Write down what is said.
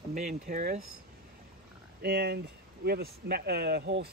Main terrace. And we have a whole